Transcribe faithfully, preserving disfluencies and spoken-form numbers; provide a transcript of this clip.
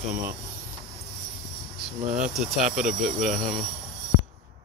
Come out. So I'm gonna have to tap it a bit with a hammer.